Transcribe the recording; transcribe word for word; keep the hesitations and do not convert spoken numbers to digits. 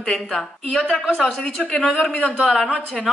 Contenta. Y otra cosa, os he dicho que no he dormido en toda la noche, ¿no?